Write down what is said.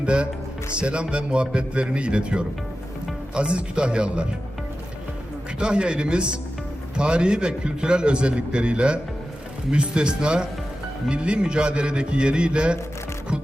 De selam ve muhabbetlerini iletiyorum. Aziz Kütahyalılar, Kütahya ilimiz tarihi ve kültürel özellikleriyle müstesna, milli mücadeledeki yeriyle.